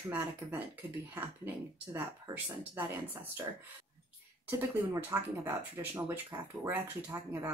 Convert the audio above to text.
Traumatic event could be happening to that person, to that ancestor. Typically, when we're talking about traditional witchcraft, what we're actually talking about